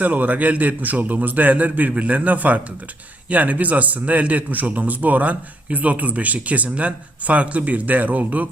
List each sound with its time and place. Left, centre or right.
0.0 s a man's voice: right